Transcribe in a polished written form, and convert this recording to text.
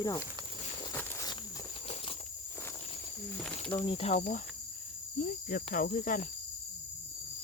พี่น้อง ดอกนี้เถาบ่ เกือบเถาคือกัน